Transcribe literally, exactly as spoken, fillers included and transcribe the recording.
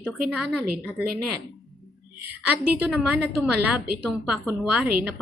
Kina Annalyn at Lynette. At dito naman na tumalab itong pakunwari na.